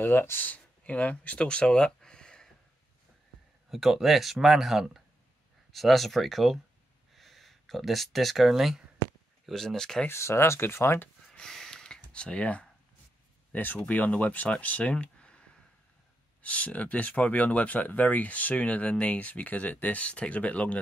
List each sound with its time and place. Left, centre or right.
0.0 s speech: left
0.5 s speech: left
2.0 s a sound: centre
3.7 s speech: centre
9.5 s speech: centre
10.1 s speech: left
11.3 s a sound: centre
12.0 s speech: left
13.5 s speech: left